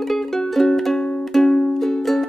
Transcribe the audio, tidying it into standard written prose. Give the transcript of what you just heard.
(no speech)